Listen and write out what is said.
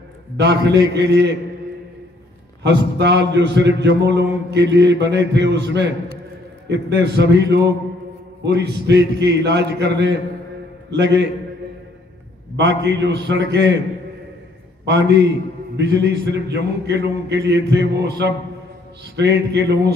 दाखिले के लिए, अस्पताल जो सिर्फ जम्मू लोगों के लिए बने थे, उसमें इतने सभी लोग पूरी स्टेट के इलाज करने लगे। बाकी जो सड़कें, पानी, बिजली सिर्फ जम्मू के लोगों के लिए थे, वो सब स्टेट के लोगों।